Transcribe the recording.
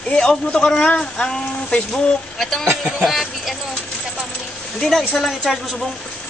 I-off mo to karon ha, ang Facebook. Atong mga ano, isa pa mo ni. Hindi na, isa lang i-charge mo subong.